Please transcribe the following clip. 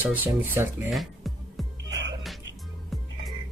Çalışacağım yükseltmeye.